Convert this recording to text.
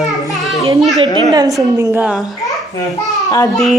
ఎన్ని పెట్టిండాల్సింది ఇంకా అది.